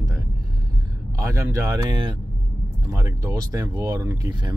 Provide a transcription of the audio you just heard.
है। आज हम जा रहे हैं, हमारे एक दोस्त हैं वो और उनकी फैमिली।